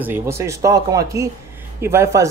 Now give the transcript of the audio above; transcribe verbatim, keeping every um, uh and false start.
Vocês tocam aqui e vai fazer.